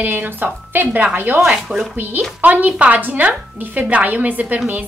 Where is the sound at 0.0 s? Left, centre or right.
Right.